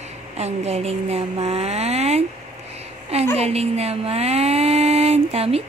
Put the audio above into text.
Ang galing naman. Ang galing naman. Tummy.